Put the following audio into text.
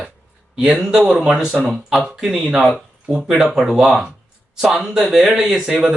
எந்த ஒரு மனுஷனும் அக்கினியினால் உப்பிடப்படுவான். சோ அந்த வேலையை செய்வதற்கு.